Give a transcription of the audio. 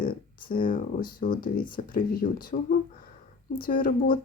Це ось, дивіться, прев'ю цієї роботи.